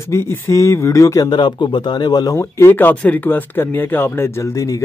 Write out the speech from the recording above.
भी इसी वीडियो के अंदर आपको बताने वाला हूँ। एक आपसे रिक्वेस्ट करनी है कि आपने जल्दी नहीं।